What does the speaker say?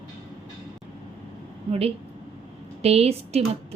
ನೋಡಿ, ಟೇಸ್ಟಿ ಮತ್ತು.